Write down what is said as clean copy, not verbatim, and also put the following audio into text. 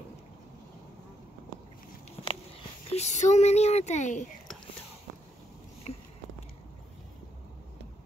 There's so many, aren't they?